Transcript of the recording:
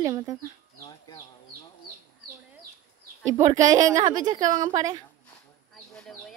No, es que a uno a uno. ¿Y por qué dicen esas bichas que van en pareja?